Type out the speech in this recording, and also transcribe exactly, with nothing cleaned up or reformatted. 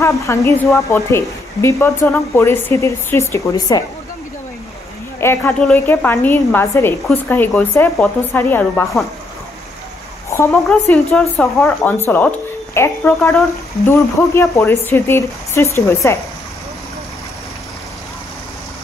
ভাঙি যোৱা পথে বিপদজনক পৰিস্থিতিৰ সৃষ্টি কৰিছে। এক হাঁটুলৈকে পানীৰ মাজেৰে খোজকাঢ়ি গৈছে পথচাৰী আৰু বাহন। সমগ্ৰ শিলচৰ চহৰ অঞ্চলত এক প্ৰকাৰৰ দুৰ্ভগীয়া পৰিস্থিতিৰ সৃষ্টি হৈছে।